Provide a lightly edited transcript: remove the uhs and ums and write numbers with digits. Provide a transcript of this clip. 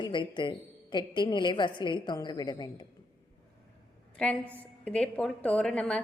வைத்து கெட்டி நிலைவாசலில் தொங்கவிட வேண்டும். ஃப்ரெண்ட்ஸ், இதேபோல் தோரணமாக.